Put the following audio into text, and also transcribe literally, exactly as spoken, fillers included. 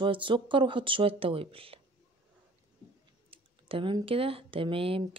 شوية سكر واحط شوية توابل. تمام كده، تمام.